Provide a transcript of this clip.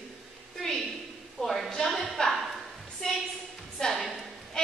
3, 4, jump it, 5, 6, 7,